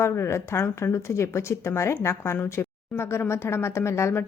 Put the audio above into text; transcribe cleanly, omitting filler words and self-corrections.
Powder અથાણું ઠંડુ થઈ જાય પછી જ તમારે નાખવાનું છે. ગરમા ગરમ અથાણામાં તમે લાલ મરચું.